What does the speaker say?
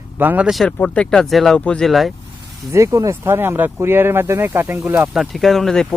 বাংলাদেশের প্রত্যেকটা জেলা উপজেলায় যে কোনো স্থানে আমরা কুরিয়ারের মাধ্যমে কাটিংগুলো আপনার ঠিকানা অনুযায়ী।